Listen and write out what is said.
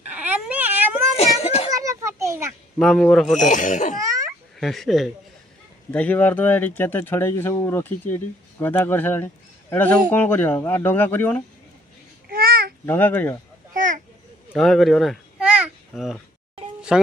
ଆମେ ଆମ ମାମୁଁ ଘର ଫଟେଇବା। ମାମୁଁ ଘର ଫଟେଇବା। ଦେଖିପାରୁଥିବ, ଏଠି କେତେ ଛଡ଼େଇକି ସବୁ ରଖିଛି, ଏଠି ଗଦା କରିସାରିଲାଣି। ଏଇଟା ସବୁ କ'ଣ କରିବ? ଆଉ ଡଙ୍ଗା କରିବ ନା? ଡଙ୍ଗା କରିବ? ଡଙ୍ଗା କରିବ ନା? ହଁ।